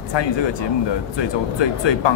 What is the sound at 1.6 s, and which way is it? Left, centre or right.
Speech, left.